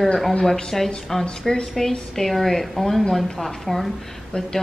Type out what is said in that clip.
Their own websites on Squarespace. They are an all-in-one platform with